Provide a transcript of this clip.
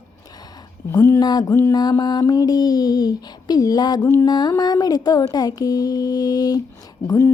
గున్న గున్న మామిడి పిల్ల గున్న మామిడి తోటకి. గున్న.